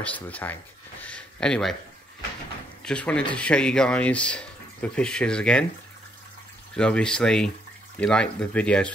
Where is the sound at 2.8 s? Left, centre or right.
Centre.